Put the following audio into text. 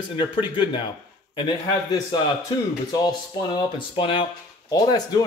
And they're pretty good now. And they have this tube. It's all spun up and spun out. All that's doing